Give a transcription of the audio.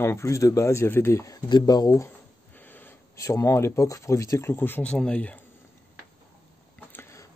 En plus, de base, il y avait des barreaux, sûrement à l'époque, pour éviter que le cochon s'en aille.